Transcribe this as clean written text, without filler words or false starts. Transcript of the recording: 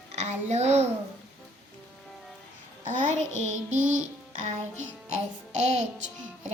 आलं. RADISH.